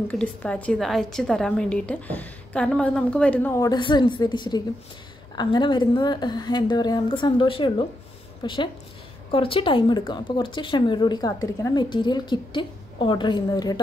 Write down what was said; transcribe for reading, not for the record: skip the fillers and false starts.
നിങ്ങൾക്ക് ഡിസ്പാച്ച് ചെയ്ത് അയച്ച് തരാൻ വേണ്ടിയിട്ട്. കാരണം അത് നമുക്ക് വരുന്ന ഓർഡേഴ്സ് അനുസരിച്ചിരിക്കും. അങ്ങനെ വരുന്നത് എന്താ പറയുക, നമുക്ക് സന്തോഷമേ ഉള്ളൂ. പക്ഷേ കുറച്ച് ടൈം എടുക്കും. അപ്പോൾ കുറച്ച് ക്ഷമയോടുകൂടി കാത്തിരിക്കണം material kit order ചെയ്യുന്നവർ കേട്ടോ.